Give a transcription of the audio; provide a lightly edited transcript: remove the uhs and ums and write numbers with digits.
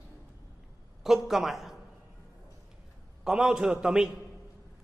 ખૂબ કમાયા. કમાવ છો તો તમે.